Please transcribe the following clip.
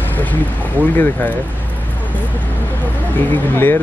Specially खोल के दिखाया है, एक एक लेयर।